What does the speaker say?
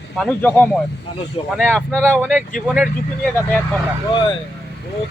মানুষ জখম হয়। মানুষ জখম। মানে আপনারা অনেক জীবনের ঝুঁকি নিয়ে যাতায়াত করেন। হয়, বহুত।